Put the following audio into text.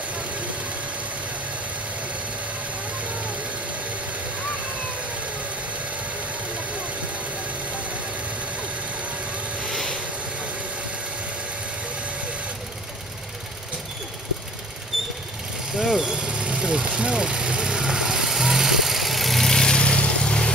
Zo, dat is snel.